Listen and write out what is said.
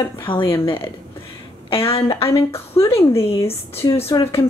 polyamide. And I'm including these to sort of